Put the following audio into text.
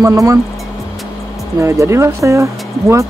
Teman-teman. Nah, jadilah saya buat.